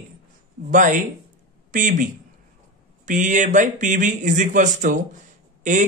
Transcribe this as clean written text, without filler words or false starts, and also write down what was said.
By PB, PA by PB is equals to A.